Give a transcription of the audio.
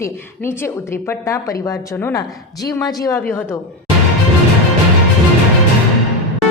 નીચે ઉતરી પડતા પરિવારજનોના જીવમાં જીવ આવ્યો હતો.